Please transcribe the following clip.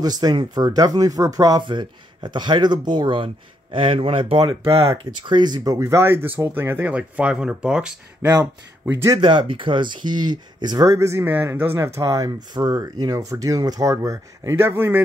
This thing for definitely for a profit at the height of the bull run. And when I bought it back, it's crazy, but we valued this whole thing, I think, at like 500 bucks. Now, we did that because he is a very busy man and doesn't have time for dealing with hardware. And he definitely made